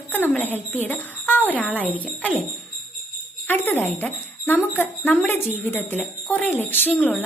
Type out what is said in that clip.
നമ്മളെ ഹെൽപ്പ് ചെയ്ത ആ ഒരാളായിരിക്കും അല്ലേ? അടുത്തതായിട്ട് നമുക്ക് നമ്മുടെ ജീവിതത്തിൽ കുറെ ലക്ഷ്യങ്ങളുള്ള